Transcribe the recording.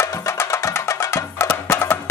(no speech)